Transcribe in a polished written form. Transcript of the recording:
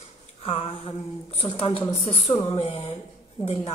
Ha soltanto lo stesso nome della